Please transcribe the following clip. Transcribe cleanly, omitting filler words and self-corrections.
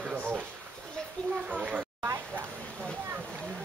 Wieder raus.